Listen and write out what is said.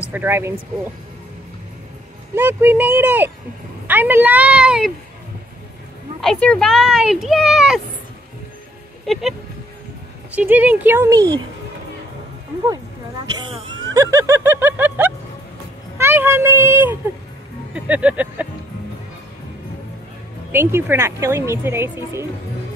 For driving school. Look, we made it! I'm alive! I survived! Yes! She didn't kill me. I'm going to throw that arrow. Hi, honey! Thank you for not killing me today, Cece.